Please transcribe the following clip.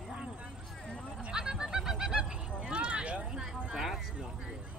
That's not good.